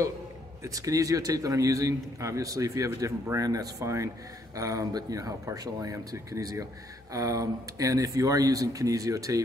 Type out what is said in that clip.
It's Kinesiotape that I'm using. Obviously, if you have a different brand, that's fine. But you know how partial I am to Kinesio. And if you are using Kinesiotape,